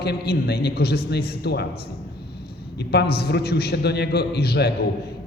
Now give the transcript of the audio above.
Innej, niekorzystnej sytuacji. I Pan zwrócił się do niego i rzekł: